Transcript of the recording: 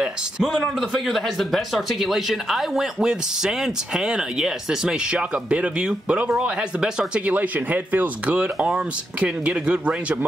Best. Moving on to the figure that has the best articulation, I went with Santana. Yes, this may shock a bit of you, but overall it has the best articulation. Head feels good, arms can get a good range of